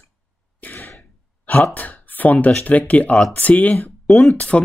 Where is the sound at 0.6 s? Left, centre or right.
Left.